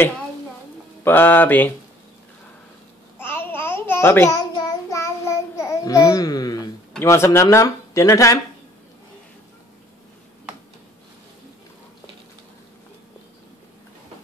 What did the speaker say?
Bobby. Bobby. Mmm. You want some num num? Dinner time?